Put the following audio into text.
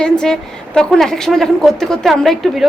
যে তখন এক এক সময় যখন করতে করতে আমরা একটু বিরক্ত।